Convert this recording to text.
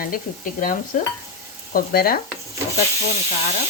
అండి 50 గ్రామ్స్ కొబ్బరి, 1 స్పూన్ కారం.